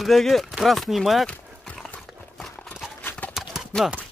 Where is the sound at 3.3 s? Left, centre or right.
Centre.